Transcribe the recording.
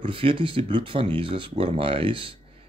Profeties die bloed van Jesus oor my huis.